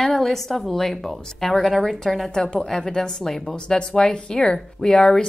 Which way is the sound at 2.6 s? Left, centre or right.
Left.